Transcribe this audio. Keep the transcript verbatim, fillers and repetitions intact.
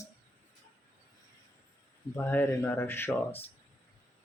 बाहेर येणारा श्वास.